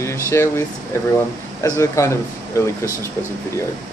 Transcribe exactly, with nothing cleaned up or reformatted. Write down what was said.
Share with everyone as a kind of early Christmas present video.